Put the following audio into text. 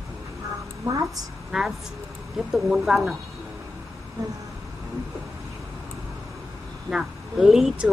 Math. Math. Tiếp tục môn văn nào. Nào, little.